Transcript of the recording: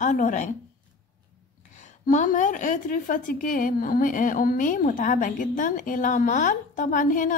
À l'oreille. Ma mère est très fatiguée. أمي متعبة جدا. Elle a mal. طبعا هنا.